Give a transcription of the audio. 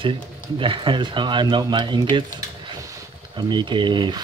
That is how I melt my ingots. I make a